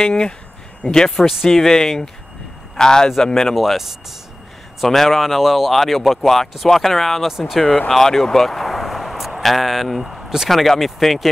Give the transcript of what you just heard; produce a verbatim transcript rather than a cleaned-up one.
Gift receiving as a minimalist. So I'm out on a little audiobook walk, just walking around listening to an audiobook, and just kind of got me thinking.